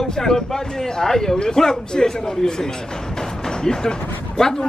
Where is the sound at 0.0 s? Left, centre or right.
Centre.